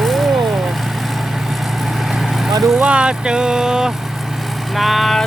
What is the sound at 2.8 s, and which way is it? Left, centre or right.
Speech, right.